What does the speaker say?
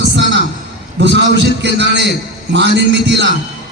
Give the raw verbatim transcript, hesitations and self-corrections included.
असताना भुसावळ औषध केंद्राने महानिर्मितीला.